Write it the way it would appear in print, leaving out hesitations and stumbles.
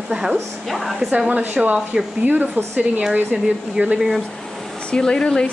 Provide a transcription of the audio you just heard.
The house? Yeah. Because I want to show off your beautiful sitting areas in your living rooms. See you later, Lacey.